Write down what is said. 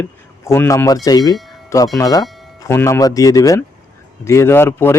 Phone number চাইবে, তো আপনারা ফোন নাম্বার দিয়ে দেবেন। দিয়ে দেওয়ার পরে।